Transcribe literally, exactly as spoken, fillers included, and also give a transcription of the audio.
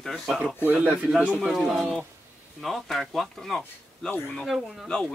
Proprio quella è finita la sotto il divano. No, tre, quattro, no, la uno. La uno. La uno.